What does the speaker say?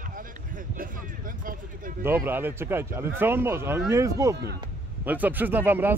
Dobra, ale czekajcie, ale co on może? On nie jest głównym. No i co, przyznam wam raz.